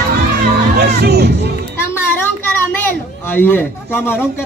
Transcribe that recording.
Camarón caramelo. Ahí es. Camarón.